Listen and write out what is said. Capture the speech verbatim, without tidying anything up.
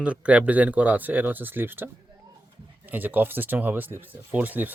সুন্দর crap design করা আছে। এটা হচ্ছে স্লিভসটা, এই যে কফ সিস্টেম হবে sleeves, four sleeves.